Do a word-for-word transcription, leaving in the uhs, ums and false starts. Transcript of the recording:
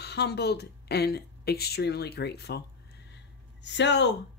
Humbled and extremely grateful. So